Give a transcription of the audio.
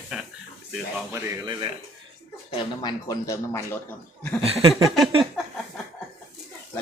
ซื้อของพอดีก็เลยแวะ เติมน้ำมันคนเติมน้ำมันรถครับ